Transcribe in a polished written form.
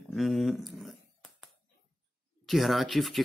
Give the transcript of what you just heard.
Ti hráči v těch